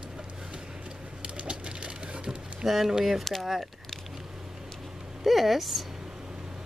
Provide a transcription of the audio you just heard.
Then we have got this.